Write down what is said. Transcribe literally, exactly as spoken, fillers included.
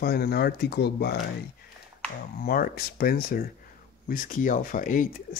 Find an article by uh, Mark Spencer, Whiskey Alpha eight.